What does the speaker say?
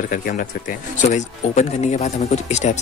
करके हम रख सकते हैं। So guys, open करने के बाद हमें कुछ इस टाइप।